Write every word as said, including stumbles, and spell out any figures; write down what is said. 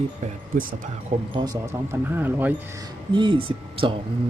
แปด พฤษภาคม พศ สองพันห้าร้อยยี่สิบสอง